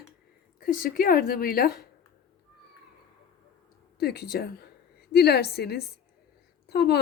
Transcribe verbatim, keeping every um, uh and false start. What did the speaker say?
Kaşık yardımıyla dökeceğim. Dilerseniz tamam.